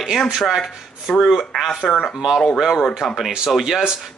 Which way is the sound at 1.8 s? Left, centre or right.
Left.